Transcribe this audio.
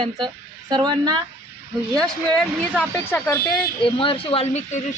त्यांचं सर्वांना यश मिळेल हीच अपेक्षा करते. महर्षी वाल्मिकी.